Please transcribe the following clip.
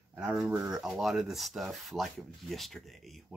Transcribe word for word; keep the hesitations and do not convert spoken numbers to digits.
And I remember a lot of this stuff like it was yesterday.